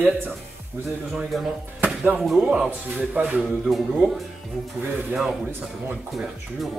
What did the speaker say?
Vous avez besoin également d'un rouleau. Alors si vous n'avez pas de rouleau, vous pouvez bien enrouler simplement une couverture.